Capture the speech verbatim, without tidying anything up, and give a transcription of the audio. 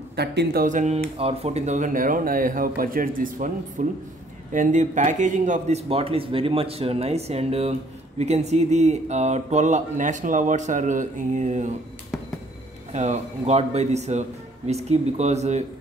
thirteen thousand or fourteen thousand around. I have purchased this one full, and the packaging of this bottle is very much uh, nice, and uh, we can see the uh, twelve national awards are uh, uh, got by this uh, whiskey, because uh,